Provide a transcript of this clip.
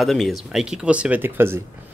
mesmo. Aí o que que você vai ter que fazer?